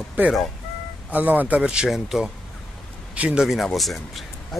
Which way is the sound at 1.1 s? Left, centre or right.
Right.